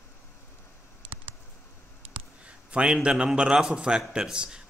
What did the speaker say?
Find the number of factors.